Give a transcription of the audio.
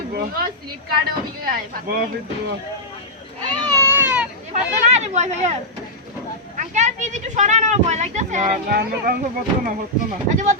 Slip card অভিজ্ঞ। বহ। পারতো না রে, ভয় ভাইয়া। আঙ্কেল, প্লিজ একটু সরান, আমার ভয় লাগতেছে। না না, না, হতো না, হতো না। আচ্ছা।